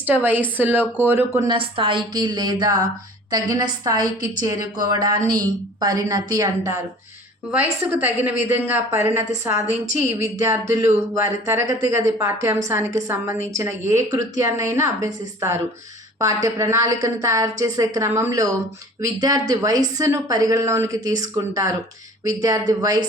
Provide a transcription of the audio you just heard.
వయస్సులో కోరుకున్న స్థాయికి లేదా తగిన స్థాయికి చేరుకోవడాన్ని పరిణతి అంటారు. వయసుకు తగిన విధంగా పరిణతి సాధించి విద్యార్థులు వారి తరగతి గది పాఠ్యాంశానికి సంబంధించిన ఏ కృత్యాన్నైనా అభ్యసిస్తారు. పాఠ్య ప్రణాళికను తయారు చేసే క్రమంలో విద్యార్థి వయస్సును పరిగణలోనికి తీసుకుంటారు. విద్యార్థి వయస్సు.